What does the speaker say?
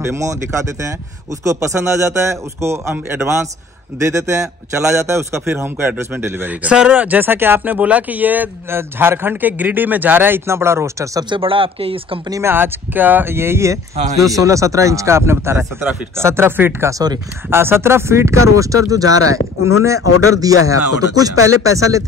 Demo दिखा देते हैं, उसको पसंद आ जाता है, उसको हम एडवांस दे देते हैं, चला जाता है, उसका फिर हमको एड्रेस में डिलीवरी करते हैं। सर जैसा कि आपने बोला कि ये झारखंड के गिरिडीह में जा रहा है इतना बड़ा रोस्टर, सबसे बड़ा आपके इस कंपनी में आज का यही है। हाँ, जो 16-17 इंच का आपने बता रहा है, 17 फीट का, 17 फीट का, सॉरी 17 फीट का रोस्टर जो जा रहा है, उन्होंने ऑर्डर दिया है आपको, तो कुछ पहले पैसा लेते।